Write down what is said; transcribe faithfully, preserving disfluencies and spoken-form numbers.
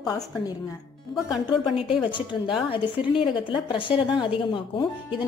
Pass பண்ணிருங்க. ரொம்ப control பண்ணிட்டே வச்சுட்டு இருந்தா அது சிறுநீரகத்துல ப்ரெஷரை தான் அதிகமாக்கும். இது.